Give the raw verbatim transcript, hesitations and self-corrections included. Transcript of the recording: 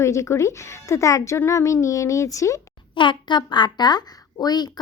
তৈরি করি। তো তার জন্য আমি নিয়ে নিয়েছি এক কাপ আটা। ওই।